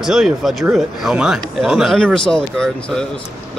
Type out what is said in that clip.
Tell you if I drew it. Oh my. Yeah, well then. I never saw the card, so it was.